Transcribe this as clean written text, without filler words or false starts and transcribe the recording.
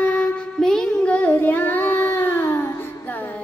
भिंगऱ्या.